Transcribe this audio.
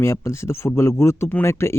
আমি আপনাদের সাথে ফুটবলের গুরুত্বপূর্ণ একটা।